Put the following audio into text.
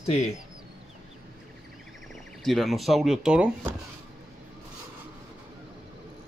Este tiranosaurio toro.